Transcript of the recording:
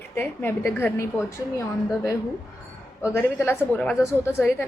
देखते, मैं अभी तक घर नहीं पहुँची, me on the way हूँ वगैरे. मी त्याला असं बोला. माझं असं होतं जरी.